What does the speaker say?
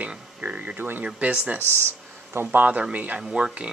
You're doing your business. Don't bother me, I'm working.